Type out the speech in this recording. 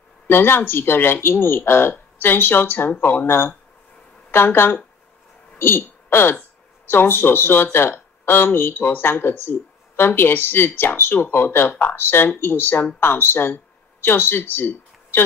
能让几个人因你而真修成佛呢？刚刚一二中所说的阿弥陀三个字，分别是讲述佛的法身、应身、报身，就是指。